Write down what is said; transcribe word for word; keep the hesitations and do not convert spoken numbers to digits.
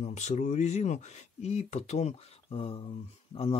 Нам сырую резину, и потом э, она.